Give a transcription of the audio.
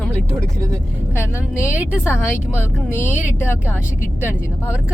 നമ്മൾ ഇട്ട് കൊടുക്കരുത്. കാരണം നേരിട്ട് സഹായിക്കുമ്പോൾ അവർക്ക് നേരിട്ട് ആ ക്യാഷ് കിട്ടുകയാണ് ചെയ്യുന്നത്. അപ്പോൾ അവർക്ക്.